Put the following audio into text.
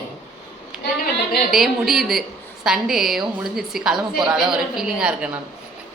டே முடியுது, சண்டேயும் முடிஞ்சிருச்சு, கிளம்ப போகிறோம். அதான் ஒரு ஃபீலிங்காக இருக்கேன் நான்.